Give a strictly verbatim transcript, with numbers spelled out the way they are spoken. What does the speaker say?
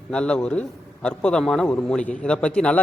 நல்ல ஒரு அற்புதமான ஒரு மூலிகை. இதை பற்றி நல்லா.